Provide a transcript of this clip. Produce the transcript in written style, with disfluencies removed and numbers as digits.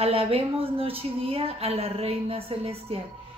Alabemos noche y día a la Reina Celestial.